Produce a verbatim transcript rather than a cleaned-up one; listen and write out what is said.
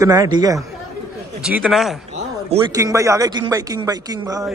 जीतना है, ठीक है, जीतना है। वो किंग भाई आ गए, किंग भाई, किंग भाई, किंग भाई।